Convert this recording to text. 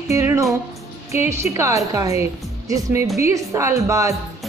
हिरणों के शिकार का है, जिसमें 20 साल बाद।